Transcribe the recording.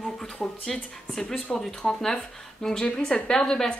Beaucoup trop petite, c'est plus pour du 39. Donc j'ai pris cette paire de baskets.